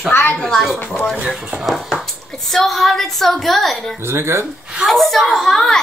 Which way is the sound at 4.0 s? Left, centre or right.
Right.